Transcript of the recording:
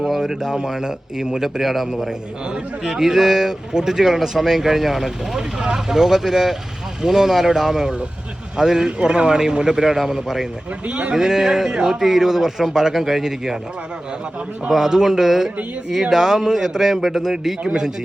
ഒരു ഡാമാണ് ഈ മുല്ലപ്പെരിയാർ ഡാം എന്ന് പറയുന്നത്. ഇത് പൊട്ടിച്ചു കളയേണ്ട സമയം കഴിഞ്ഞാണല്ലോ. ലോകത്തിലെ മൂന്നോ നാലോ ഡാമേ ഉള്ളൂ. അതിൽ ഒരെണ്ണമാണ് ഈ മുല്ലപ്പെരിയാർ ഡാം എന്ന് പറയുന്നത്. ഇതിന് 120 വർഷം പഴക്കം കഴിഞ്ഞിരിക്കുകയാണ്. അപ്പോൾ അതുകൊണ്ട് ഈ ഡാം എത്രയും പെട്ടെന്ന് ഡീകമ്മീഷൻ ചെയ്യും.